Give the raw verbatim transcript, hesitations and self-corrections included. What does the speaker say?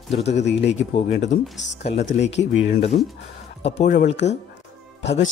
ദ്രുതഗതിയിലേക്ക് പോകേണ്ടതും സ്ഖലനത്തിലേക്ക് വീഴേണ്ടതും. അപ്പോഴവൾക്ക്. ഭഗ.